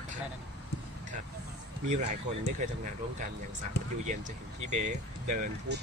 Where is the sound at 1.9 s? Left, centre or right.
Right.